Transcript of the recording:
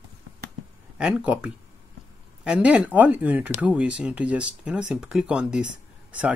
and copy. And then all you need to do is you need to just simply click on this search.